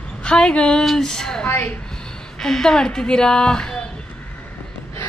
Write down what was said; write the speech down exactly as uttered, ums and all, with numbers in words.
Hi girls, ಎಂತ ಮಾಡ್ತಿದ್ದೀರಾ?